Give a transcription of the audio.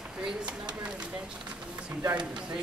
Greatest number of inventions. He died the same.